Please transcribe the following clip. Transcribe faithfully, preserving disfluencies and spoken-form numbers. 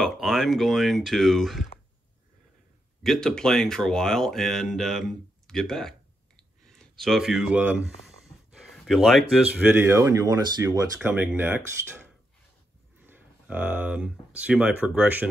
I'm going to get to playing for a while and um, get back. So if you, um, if you like this video and you want to see what's coming next, um, see my progression.